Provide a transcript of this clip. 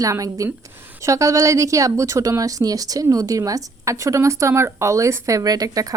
একদিন। সকালবেলায় দেখি আব্বু ছোটো মাছ নিয়ে এসছে, নদীর মাছ। আর ছোটো মাছ তো আমার অলওয়েজ ফেভারিট একটা খাবার।